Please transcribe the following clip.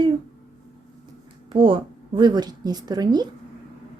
По виворітній стороні.